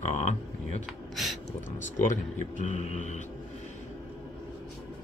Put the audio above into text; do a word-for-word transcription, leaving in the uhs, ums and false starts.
А, нет. Вот она с корнем. И...